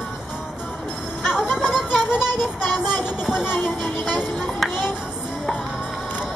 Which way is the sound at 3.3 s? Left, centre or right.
Centre.